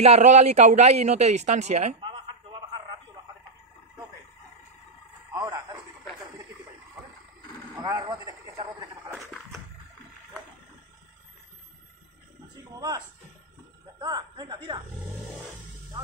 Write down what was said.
La roda li caurà i no té distància, eh? Va a bajar, no va a bajar rápido, baja despacito. Entonces, ahora, ¿sabes qué? Espera, espera, tienes que ir para allá, ¿vale? Baja la rueda, esta rueda tienes que bajar la rueda. Así como vas. Ya está, venga, tira.